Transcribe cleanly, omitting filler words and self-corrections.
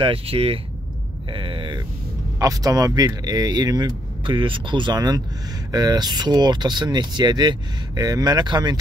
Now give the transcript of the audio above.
Ki avtomobil 20 Prius Kuzanın sığortası neçəyədir? Mənə kommentariya.